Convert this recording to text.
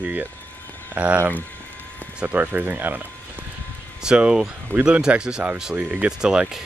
Here yet. Is that the right phrasing? I don't know. So we live in Texas, obviously. It gets to like